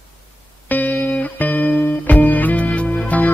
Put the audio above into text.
(no speech)